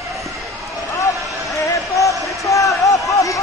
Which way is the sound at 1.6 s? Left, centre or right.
Left.